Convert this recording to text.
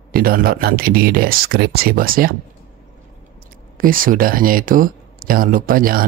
Di-download nanti di deskripsi bos ya. Oke, sudahnya itu jangan lupa jangan